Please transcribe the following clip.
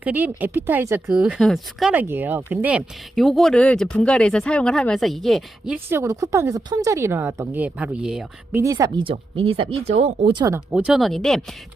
크림 에피타이저 그 숟가락이에요. 근데 요거를 이제 분갈이해서 사용을 하면서 이게 일시적으로 쿠팡에서 품절이 일어났던 게 바로 얘예요. 미니삽 2종, 미니삽 2종 5,000원, 5,000원인데.